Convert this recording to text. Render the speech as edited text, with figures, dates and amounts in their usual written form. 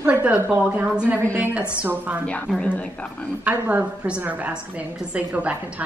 Like the ball gowns and everything. That's so fun. Yeah, I really like that one. I love Prisoner of Azkaban because they go back in time.